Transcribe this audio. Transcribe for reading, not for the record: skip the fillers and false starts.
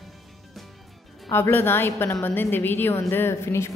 அவ்வளோதான். இப்போ நம்ம வந்து இந்த வீடியோ வந்து ஃபினிஷ்.